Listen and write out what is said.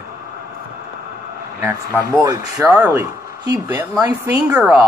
And that's my boy Charlie. He bit my finger off.